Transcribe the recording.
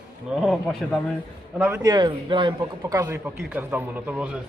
No, posiadamy, no nawet nie wiem, brałem po każdej po kilka z domu, no to może.